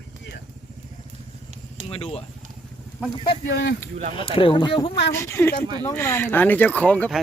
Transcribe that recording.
มึงมาดูอ่ะ มันก็แป๊บเดียวนะ อยู่หลังมาแต่ เร็วมาก เดียวผมมาผมขี่ตามตูดน้องมาเนี่ย อันนี้เจ้าของครับ